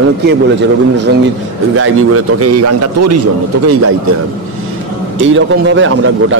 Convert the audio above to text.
কে বলেছে রবীন্দ্রসঙ্গীত গাইবি বলে তোকে এই গানটা তোরই জন্য, তোকেই গাইতে হবে। এইরকমভাবে আমরা গোটা।